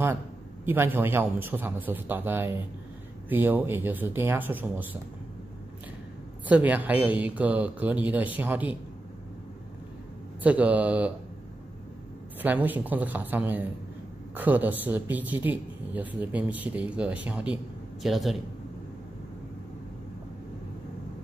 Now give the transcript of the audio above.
一般情况下，我们出厂的时候是打在 VO，也就是电压输出模式。这边还有一个隔离的信号地，这个 Flymotion 控制卡上面刻的是 BGD，也就是变频器的一个信号地，接到这里。